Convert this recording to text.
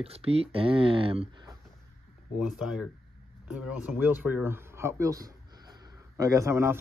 6 p.m. Who wants tired? Anybody want some wheels for your Hot Wheels? All right, guys, have an awesome